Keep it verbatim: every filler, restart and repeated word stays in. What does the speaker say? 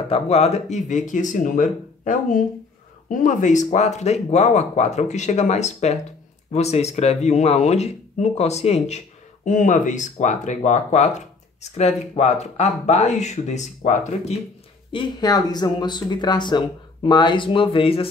Tabuada e vê que esse número é o um. um vezes quatro dá igual a quatro, é o que chega mais perto. Você escreve um aonde? No quociente. um vezes quatro é igual a quatro. Escreve quatro abaixo desse quatro aqui e realiza uma subtração. Mais uma vez,